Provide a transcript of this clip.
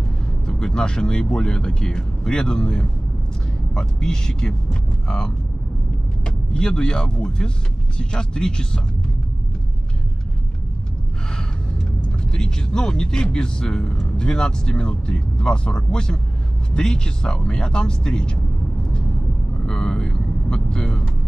Так сказать, наши наиболее такие преданные подписчики. Еду я в офис, сейчас 3 часа. В 3 часа, ну, не 3, без 12 минут 3, 2:48. В 3 часа у меня там встреча. Вот.